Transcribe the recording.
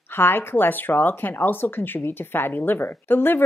High cholesterol can also contribute to fatty liver. The liver